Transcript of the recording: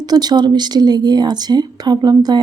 তো ঝড় বৃষ্টি লেগে আছে, ভাবলাম তাই।